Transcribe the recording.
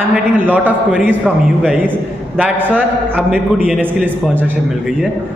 I am getting a lot of queries from you guys that sir अब मेरे को DNS के लिए स्पॉन्सरशिप मिल गई है।